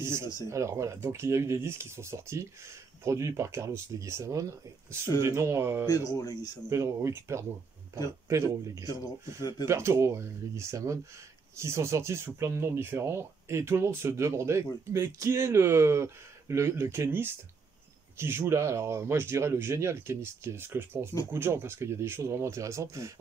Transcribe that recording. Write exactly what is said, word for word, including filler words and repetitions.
S'est passé? Alors voilà, donc il y a eu des disques qui sont sortis, produits par Carlos Leguizamón, sous Euh, des noms... Euh, Pedro Leguizamón. Pedro, oui, Pedro, pardon, Pedro Leguizamón. Pedro, Pedro. Pedro Leguizamón, qui sont sortis sous plein de noms différents, et tout le monde se demandait, Oui. mais qui est le, le, le queniste qui joue là? Alors moi je dirais le génial queniste, qui est ce que je pense beaucoup de gens, parce qu'il y a des choses vraiment intéressantes. Oui.